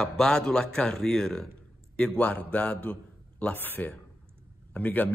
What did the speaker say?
Acabado la carrera, he guardado la fe. Amiga.